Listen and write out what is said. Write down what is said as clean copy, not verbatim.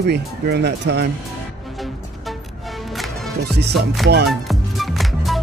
During that time. Go see something fun.